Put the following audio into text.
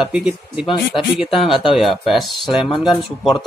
Tapi kita nggak tahu ya, PSS Sleman kan.